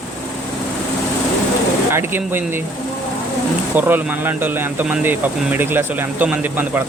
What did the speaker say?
ఆడికేం పోయింది? కుర్రోళ్ళు మనలాంటి వాళ్ళు ఎంతోమంది పాపం మిడిల్ క్లాస్ వాళ్ళు ఎంతోమంది ఇబ్బంది పడుతున్నారు.